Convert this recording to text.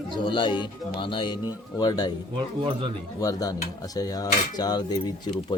झोलाई, मानाई आणि वरडाई, वरदानी अशा ह्या चार देवीची रूपं.